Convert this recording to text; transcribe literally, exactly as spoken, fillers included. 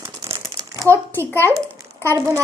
Hot chicken carbonara.